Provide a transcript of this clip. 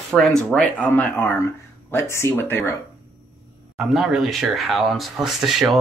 Friends right on my arm. Let's see what they wrote. I'm not really sure how I'm supposed to show